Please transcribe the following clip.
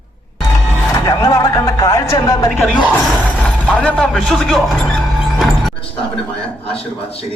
ഞങ്ങൾ അവിടെ കണ്ട കാഴ്ച എന്താന്ന് എനിക്കറിയോ? പറഞ്ഞാൽ താൻ വിശ്വസിക്കുവോ? സ്ഥാപനമായ ആശീർവാദ്.